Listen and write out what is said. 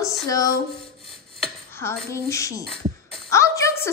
Also, hugging sheep. All jokes.